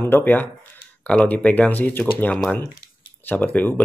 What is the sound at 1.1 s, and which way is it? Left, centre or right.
Speech, centre.